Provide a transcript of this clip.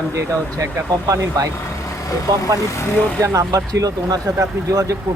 যে এটা হচ্ছে একটা কোম্পানির বাইক। তো কোম্পানির সিওর যা নাম্বার ছিল, তো ওনার সাথে আপনি যোগাযোগ।